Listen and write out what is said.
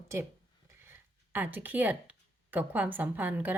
เจ็บ อาจจะเครียดกับความสัมพันธ์ก็